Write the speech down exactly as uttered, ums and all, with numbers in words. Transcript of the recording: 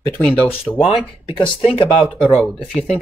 between those two. Why? Because think about a road. If you think